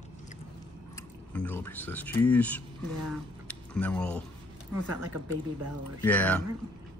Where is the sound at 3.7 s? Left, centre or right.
Centre.